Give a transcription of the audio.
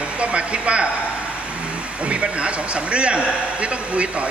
ผมก็มาคิดว่า ผมมีปัญหาสองสามเรื่องที่ต้องคุยต่อ